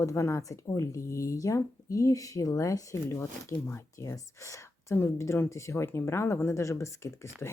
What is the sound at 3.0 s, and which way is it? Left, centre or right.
Speech, left.